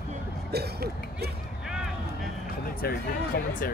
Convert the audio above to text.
Commentary, commentary.